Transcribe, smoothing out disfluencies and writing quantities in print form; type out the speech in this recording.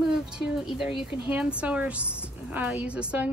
Move to either you can hand sew or use a sewing